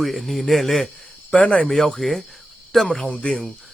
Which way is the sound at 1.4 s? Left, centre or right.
Left.